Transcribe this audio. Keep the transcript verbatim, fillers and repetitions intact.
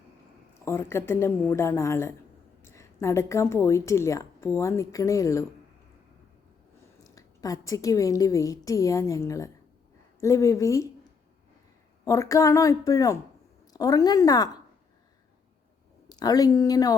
ഉറക്കത്തിന്റെ മൂഡാണ് ആള്. നടക്കാൻ പോയിട്ടില്ല, പോവാൻ നിൽക്കണേ ഉള്ളൂ. പച്ചയ്ക്ക് വേണ്ടി വെയിറ്റ് ചെയ്യാ ഞങ്ങൾ, അല്ലേ ബേബി? ഉറക്കമാണോ ഇപ്പോഴും? ഉറങ്ങണ്ട. അവളിങ്ങനെ.